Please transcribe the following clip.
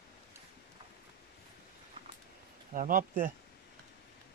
La noapte.